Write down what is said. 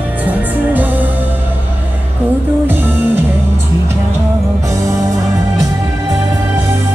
从此我孤独一人去漂泊。